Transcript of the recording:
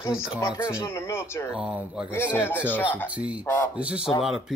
Content. My parents were in the military. Like I said, Tales from T. There's just a lot of people.